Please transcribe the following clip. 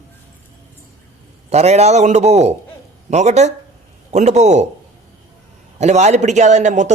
തറയിടാതെ കൊണ്ടുപോവോ? നോക്കട്ടെ, കൊണ്ടുപോവോ? അതിന്റെ വാല് പിടിക്കാതെ അതിന്റെ മൊത്തം.